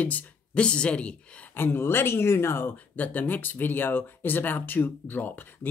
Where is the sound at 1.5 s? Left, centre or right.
Left.